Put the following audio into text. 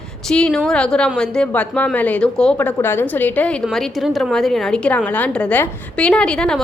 சீனு ரகுராம் வந்து பத்மா மேலே எதுவும் கோவப்படக்கூடாதுன்னு சொல்லிட்டு இது மாதிரி திருந்துற மாதிரி நடிக்கிறாங்களான்றத பின்னாடி தான் நம்ம.